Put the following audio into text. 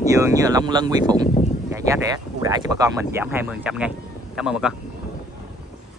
Vườn như là Long Lân, Quy Phụng. Và giá rẻ ưu đãi cho bà con mình giảm 20% ngay. Cảm ơn bà con.